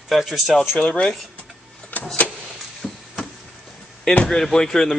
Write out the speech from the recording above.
Factory style trailer brake. Integrated blinker in the